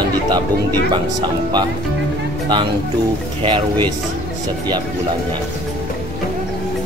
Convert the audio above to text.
Ditabung di bank sampah Tangtu Care Waste setiap bulannya.